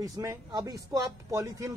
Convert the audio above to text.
इसमें अब इसको आप पॉलीथीन।